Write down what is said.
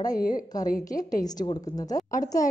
ഈ കറിക്ക് ടേസ്റ്റ് കൊടുക്കുന്നത്. അടുത്തതായിട്ട്.